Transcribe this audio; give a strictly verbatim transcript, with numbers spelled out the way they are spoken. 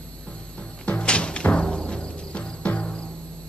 (no speech)